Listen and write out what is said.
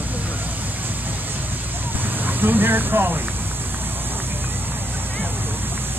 Spoon-haired collie.